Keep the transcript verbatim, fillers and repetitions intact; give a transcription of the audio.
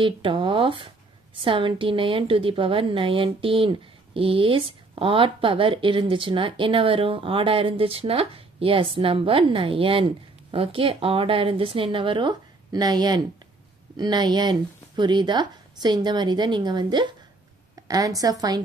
Of seventy nine to the power nineteen is odd power இருந்துச்சுன்னா என்ன வரும்? ஆடாக இருந்துச்சுன்னா S, number nine. Okay, ஆடாக இருந்துச்சுன்னா என்ன வரும்? Nine nine. புரியுதா? ஸோ இந்த மாதிரி தான் நீங்கள் வந்து ஆன்சர் ஃபைண்ட்.